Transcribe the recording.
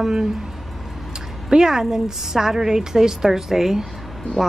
But yeah, and then Saturday, today's Thursday.